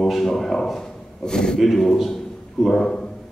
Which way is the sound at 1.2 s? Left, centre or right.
Centre.